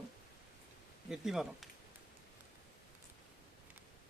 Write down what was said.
எட்டி மரம்.